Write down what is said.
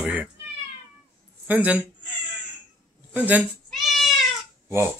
Over here. Clinton. Clinton. Whoa.